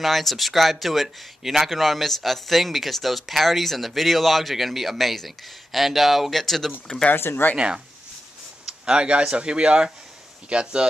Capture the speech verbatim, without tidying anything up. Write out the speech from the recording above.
Nine, subscribe to it. You're not gonna wanna miss a thing because those parodies and the video logs are gonna be amazing. And uh, we'll get to the comparison right now. Alright guys, so here we are. You got the